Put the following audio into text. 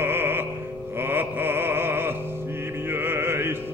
A passi miei.